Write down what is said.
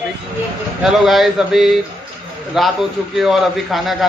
Hello guys, अभी रात हो चुकी है और अभी खाना खाने।